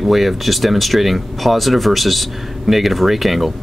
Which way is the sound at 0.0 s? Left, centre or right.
Centre.